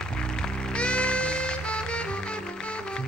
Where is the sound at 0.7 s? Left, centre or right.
Left.